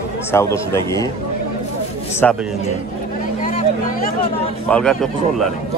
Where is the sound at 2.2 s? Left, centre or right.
Centre.